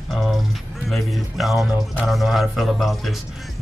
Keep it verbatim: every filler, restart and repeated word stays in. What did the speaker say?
Um, maybe, I don't know. I don't know how to feel about this.